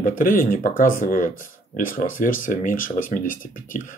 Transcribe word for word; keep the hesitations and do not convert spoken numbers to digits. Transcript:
Батареи не показывают, если у вас версия меньше восьмидесяти пяти.